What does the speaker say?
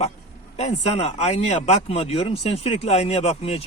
Bak, ben sana aynaya bakma diyorum. Sen sürekli aynaya bakmaya.